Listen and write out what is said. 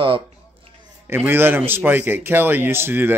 Up, and we let them spike it. Kelly used to do that.